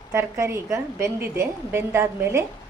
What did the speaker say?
ತರಕಾರಿ ಈಗ ಬೆಂದಿದೆ. ಬೆಂದಾದಮೇಲೆ.